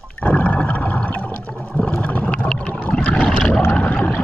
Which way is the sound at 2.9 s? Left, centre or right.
Left.